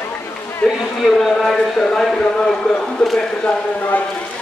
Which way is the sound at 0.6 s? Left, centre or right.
Left.